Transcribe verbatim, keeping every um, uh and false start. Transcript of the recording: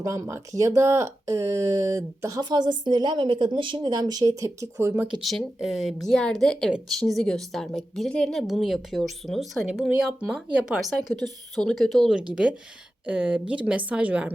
Davranmak ya da e, daha fazla sinirlenmemek adına şimdiden bir şeye tepki koymak için e, bir yerde evet dişinizi göstermek. Birilerine bunu yapıyorsunuz. Hani bunu yapma, yaparsan kötü sonu kötü olur gibi e, bir mesaj vermek.